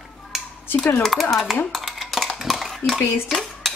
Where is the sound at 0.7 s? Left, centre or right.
Left.